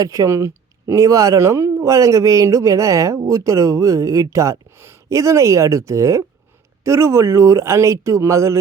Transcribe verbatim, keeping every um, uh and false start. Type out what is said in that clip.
லட்சம் நிவாரணம் வழங்க வேண்டும் என உத்தரவு இட்டார். இதனை அடுத்து திருவள்ளூர் அனைத்து மகளிர்.